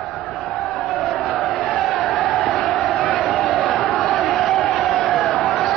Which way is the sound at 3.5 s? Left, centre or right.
Centre.